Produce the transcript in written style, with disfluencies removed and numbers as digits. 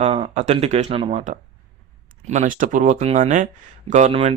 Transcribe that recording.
Authentication అనమాట. మన ఇష్టపూర్వకంగానే government.